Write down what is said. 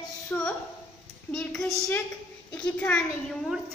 Su, bir kaşık, 2 tane yumurta.